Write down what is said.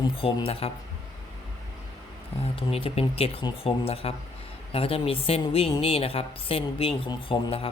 คมๆนะครับ ตรงนี้จะเป็นเกล็ดคมๆนะครับ แล้วก็จะมีเส้นวิ่งนี่นะครับ เส้นวิ่งคมๆนะครับ